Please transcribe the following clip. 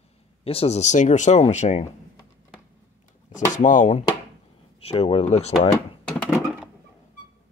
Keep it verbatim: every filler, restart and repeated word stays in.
This is a Singer sewing machine. It's a small one. Show you what it looks like.